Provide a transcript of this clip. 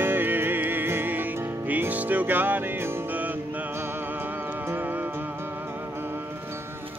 He's still God in the night.